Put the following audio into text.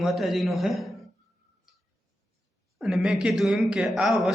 માતાજીનો છે. અને મેં કીધું એમ કે આ.